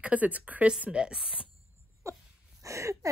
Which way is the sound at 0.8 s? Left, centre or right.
Centre.